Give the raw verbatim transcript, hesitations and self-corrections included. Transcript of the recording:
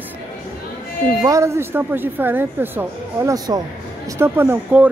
Tem várias estampas diferentes, pessoal. Olha só. Estampa não, cores.